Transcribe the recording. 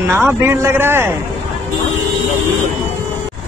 ना भीड़ लग रहा है।